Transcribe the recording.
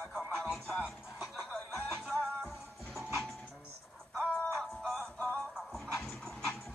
I come out on top. Just like last time. Oh, oh, oh.